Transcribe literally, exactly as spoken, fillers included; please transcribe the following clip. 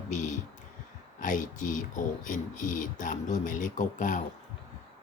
B I G O N E ตามด้วยหมายเลข เก้าสิบเก้า